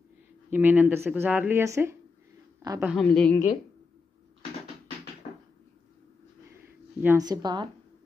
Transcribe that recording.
ये मैंने अंदर से गुजार लिया इसे। अब हम लेंगे यहाँ से बाल।